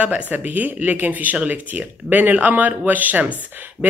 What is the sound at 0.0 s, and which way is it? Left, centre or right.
Speech, right.